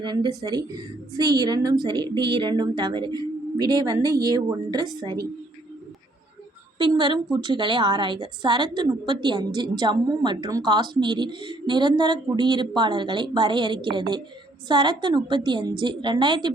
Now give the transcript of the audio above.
2 சரி, சி இரண்டும் சரி, டி இரண்டும் தவறு. விடை வந்து ஏ 1 சரி. பின்வரும் கூற்றுகளை ஆராய்க. சரத்து 35 ஜம்மு மற்றும் காஷ்மீரின் நிரந்தர குடியிருப்பாளர்களை வரையறுக்கிறது. சரத்து 35 2000.